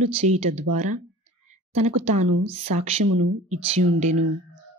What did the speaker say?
చేయుట ద్వారా తనకు తాను సాక్ష్యమును ఇచ్చియుండెను.